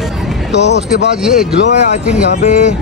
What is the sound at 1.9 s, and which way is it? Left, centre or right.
Speech, left.